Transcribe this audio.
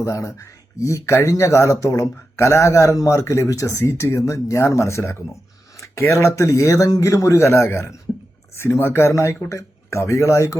ഈ കഴിഞ്ഞ കാലത്തോളം കലാകാരന്മാർക്ക് ലഭിച്ച സീറ്റ് എന്ന് ഞാൻ മനസ്സിലാക്കുന്നു. കേരളത്തിൽ ഏതെങ്കിലും ഒരു കലാകാരൻ, സിനിമാക്കാരനായിക്കോട്ടെ, കവികളായിക്കോട്ടെ.